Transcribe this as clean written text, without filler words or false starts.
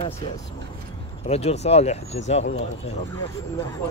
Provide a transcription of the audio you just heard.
ناسي اسمه. رجل صالح جزاه الله خيرا. ربي يغفر له.